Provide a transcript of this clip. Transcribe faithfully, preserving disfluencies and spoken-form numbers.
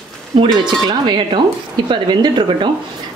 மூடி வச்சுக்கலாம், வேகட்டும். இப்போ அது வெந்துட்டுருக்கட்டும்.